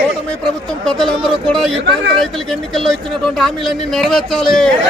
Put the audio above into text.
కూటమి ప్రభుత్వం పెద్దలందరూ కూడా ఈ ప్రాంత రైతులకు ఎన్నికల్లో ఇచ్చినటువంటి హామీలన్నీ నెరవేర్చాలి.